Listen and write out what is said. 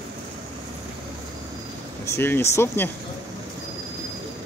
Сільні сукні.